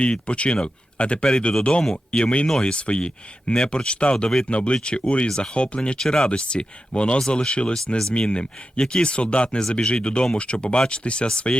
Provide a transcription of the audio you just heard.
Відпочинок. А тепер йди додому і омий ноги свої. Не прочитав Давид на обличчі Урії захоплення чи радості, воно залишилось незмінним. Який солдат не забіжить додому, щоб побачитися своєю